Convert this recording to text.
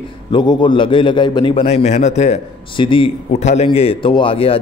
लोगों को लगे लगाई बनी बनाई मेहनत है, सीधी उठा लेंगे तो वो आगे आ।